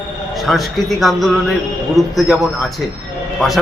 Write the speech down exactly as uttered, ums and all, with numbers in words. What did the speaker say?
সাংস্কৃতিক আন্দোলনের গুরুত্ব যেমন আছে, পাশাপাশি।